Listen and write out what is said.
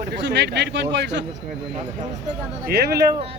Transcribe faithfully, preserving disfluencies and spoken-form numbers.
ఏమి లేవు.